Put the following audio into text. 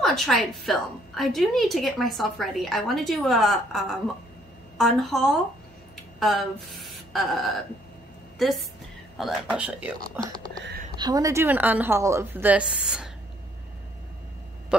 Want to try and film. I do need to get myself ready. I want to do a unhaul of this. Hold on, I'll show you. I want to do an unhaul of this book.